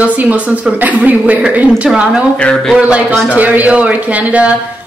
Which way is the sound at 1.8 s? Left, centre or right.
Centre.